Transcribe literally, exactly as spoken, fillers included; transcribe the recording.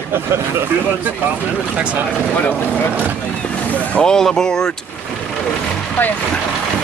All aboard.